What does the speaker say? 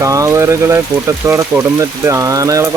കാവേറുകളെ കൂട്ടത്തോടെ കൊടുന്നിട്ടിട്ട് ആനകളെ.